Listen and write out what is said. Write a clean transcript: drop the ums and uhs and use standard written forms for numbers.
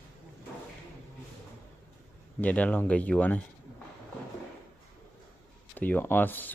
Giờ đã lòng cái dùa này. Tôi dùa.